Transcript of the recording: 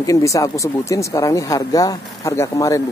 Mungkin bisa aku sebutin sekarang ini harga kemarin.